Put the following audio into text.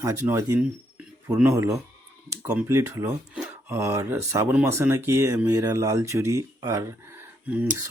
আজ 9 দিন পূর্ণ হলো, কমপ্লিট হলো। আর শ্রাবণ মাসে নাকি মেয়েরা লাল চুড়ি আর।